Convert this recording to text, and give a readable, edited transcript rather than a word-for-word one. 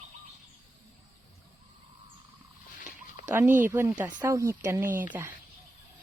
ตอนนี้เพิ่นก็เซาฮิตกันแน่จ้ะ